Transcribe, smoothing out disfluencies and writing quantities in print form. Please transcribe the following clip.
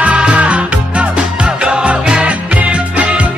Joget di pinggir.